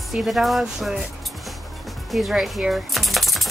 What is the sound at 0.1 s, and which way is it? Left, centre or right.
Speech, centre.